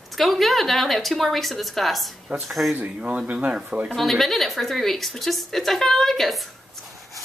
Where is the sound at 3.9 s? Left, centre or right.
Centre.